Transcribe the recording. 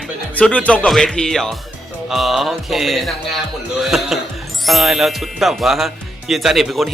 ชุดดูจมกับเวทีเหรอ อ๋อโอเค เป็นนางงามหมดเลยอะ ตายแล้วชุดแบบว่าเฮียจานเอกเป็นคน